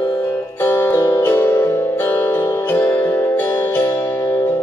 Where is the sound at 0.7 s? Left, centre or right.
Left.